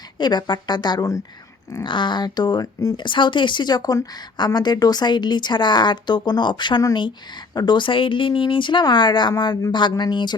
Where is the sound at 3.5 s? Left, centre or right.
Left.